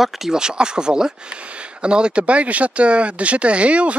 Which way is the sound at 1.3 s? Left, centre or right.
Right.